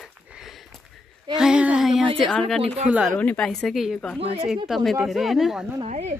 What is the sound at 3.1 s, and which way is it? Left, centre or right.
Speech, left.